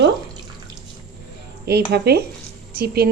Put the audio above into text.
এইভাবে চিপে।